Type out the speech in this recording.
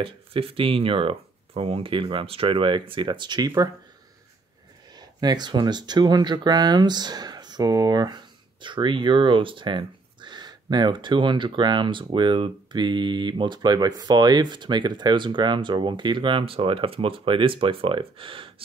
€15 for 1 kilogram. Straight away I can see that's cheaper. Next one is 200 grams for €3.10. Now 200 grams will be multiplied by 5 to make it 1,000 grams or 1 kilogram, so I'd have to multiply this by 5.